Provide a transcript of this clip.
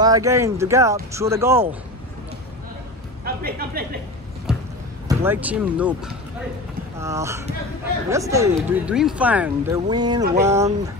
Again, the gap through the goal. Black team, nope. Yes, they doing fine. They win one.